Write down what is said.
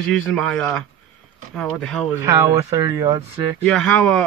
Using my, oh, what the hell was that? Howa 30-06. Yeah, Howa.